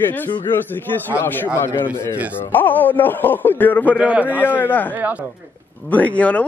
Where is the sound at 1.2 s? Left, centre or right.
Left.